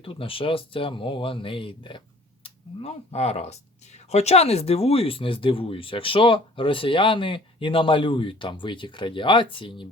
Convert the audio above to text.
Тут, на щастя, мова не йде. Ну, гаразд. Хоча не здивуюсь, якщо росіяни і намалюють там витік радіації, ніби.